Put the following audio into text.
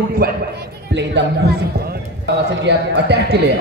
Play the music हासिल किया attack के लिए।